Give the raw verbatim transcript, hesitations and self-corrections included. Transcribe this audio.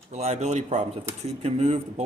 Reliability problems. If the tube can move, the bolt